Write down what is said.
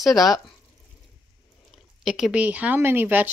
It up. It could be how many vegetables.